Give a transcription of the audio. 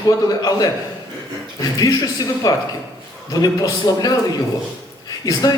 Шкодили, але в більшості випадків вони прославляли його. І знаєте,